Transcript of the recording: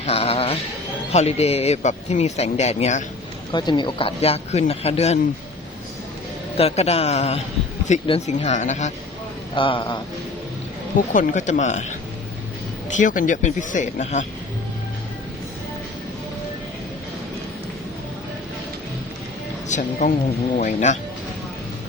หา holiday แบบที่มีแสงแดดเนี้ย ก็จะมีโอกาสยากขึ้นนะคะ เดือนกรกฎา เดือนสิงหานะคะ ผู้คนก็จะมา เที่ยวกันเยอะเป็นพิเศษนะคะ ฉันก็งงงวยนะ